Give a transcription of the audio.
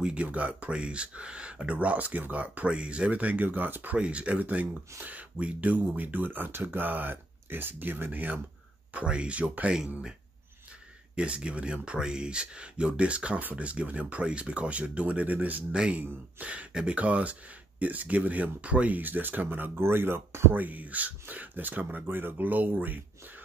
We give God praise. The rocks give God praise. Everything give God's praise. Everything we do when we do it unto God is giving him praise. Your pain is giving him praise. Your discomfort is giving him praise because you're doing it in his name. And because it's giving him praise, there's coming a greater praise. There's coming a greater glory.